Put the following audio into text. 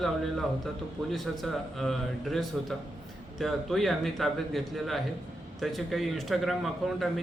लावलेला होता, तो पोलिसाचा ड्रेस होता, तोही आम्ही ताब्यात घेतलेला आहे. त्याचे काही इंस्टाग्राम अकाउंट आम्ही.